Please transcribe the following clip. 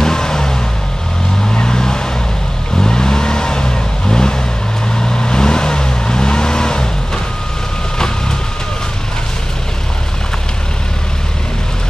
(no speech)